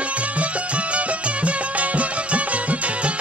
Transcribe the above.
(no speech)